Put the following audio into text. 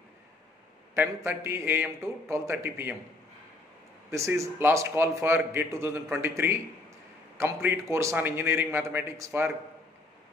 10:30 AM to 12:30 PM. This is last call for GATE 2023. Complete course on engineering mathematics for